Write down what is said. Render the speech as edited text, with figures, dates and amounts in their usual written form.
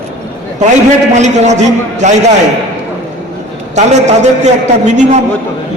Private মালিকানাধীন জায়গায়, তাহলে তাদেরকে একটা মিনিমাম।